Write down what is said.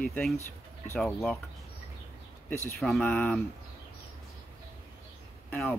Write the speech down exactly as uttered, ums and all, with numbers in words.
Few things. This old lock. This is from um, an old